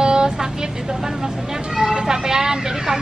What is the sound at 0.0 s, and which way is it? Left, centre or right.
Vehicle, right.